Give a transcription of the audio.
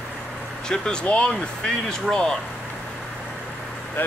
Chip is long, the feed is wrong. That